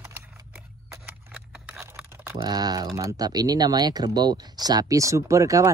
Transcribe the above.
Wow, mantap. Ini namanya kerbau sapi super kawan.